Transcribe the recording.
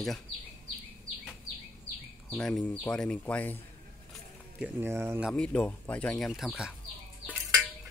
Chưa? Hôm nay mình qua đây mình quay tiện ngắm ít đồ, quay cho anh em tham khảo.